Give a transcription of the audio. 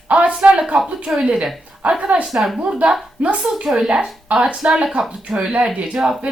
Ağaçlarla kaplı köyleri. Arkadaşlar burada nasıl köyler? Ağaçlarla kaplı köyler diye cevap.